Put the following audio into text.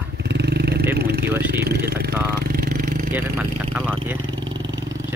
Peb mus ncig ua si me ntsis tom ko thiab peb mam li rov qab los thiab.